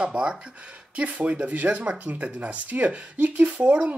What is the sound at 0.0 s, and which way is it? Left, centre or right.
Speech, centre.